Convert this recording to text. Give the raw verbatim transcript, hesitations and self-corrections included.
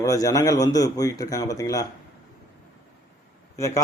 எவ்வளோ ஜனங்கள் வந்து போய்கிட்டு இருக்காங்க பார்த்தீங்களா? இதை.